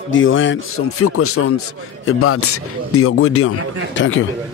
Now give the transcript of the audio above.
The Ohen some few questions about the Oguedion. Thank you.